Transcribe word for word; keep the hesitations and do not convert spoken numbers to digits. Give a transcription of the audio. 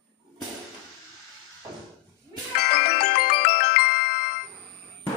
(no speech)